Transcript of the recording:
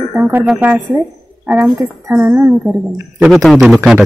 ତାଙ୍କର ବାପା ଆସିଲେ ଆର୍ ଆମକେ ଥାନାନୁ ନେଇକରି ଗଲେ। ଏବେ ତମେ ଦୁଇ ଲୋକ କାଁଟା?